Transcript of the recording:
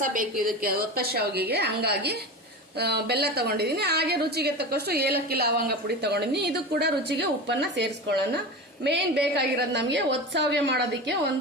ಬೇಕು ಇದಕ್ಕೆ ಒತ್ತ ಶಾವಿಗೆಗೆ, ಹಂಗಾಗಿ ಬೆಲ್ಲ ತಗೊಂಡಿದ್ದೀನಿ. ಹಾಗೆ ರುಚಿಗೆ ತಕ್ಕಷ್ಟು ಏಲಕ್ಕಿ ಲವಂಗ ಪುಡಿ ತಗೊಂಡಿದ್ದೀನಿ. ಇದು ಕೂಡ ರುಚಿಗೆ ಉಪ್ಪನ್ನು ಸೇರಿಸ್ಕೊಳ್ಳೋಣ. ಮೇನ್ ಬೇಕಾಗಿರೋದು ನಮಗೆ ಒತ್ತು ಶಾವಿಗೆ ಮಾಡೋದಕ್ಕೆ ಒಂದು.